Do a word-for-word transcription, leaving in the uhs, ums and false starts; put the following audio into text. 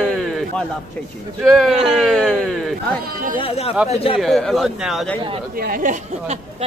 I love Tidgney. Yay! Hey, that, that, Happy New Year. Hello. Now then. Yeah.